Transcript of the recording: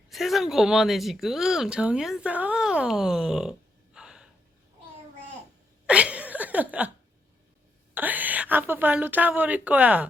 세상 거만해 지금 정현석. 아빠 발로 차버릴 거야.